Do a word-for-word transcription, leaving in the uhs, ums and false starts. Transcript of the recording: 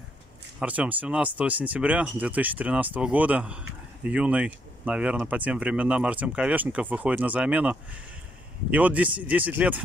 Артем, семнадцатого сентября две тысячи тринадцатого года юный, наверное, по тем временам Артем Ковешников выходит на замену. И вот десять лет.